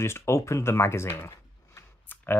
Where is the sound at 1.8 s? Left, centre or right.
Left.